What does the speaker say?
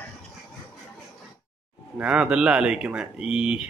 ഞാൻ അതല്ല ആലോചിക്കുന്നത്, ഈ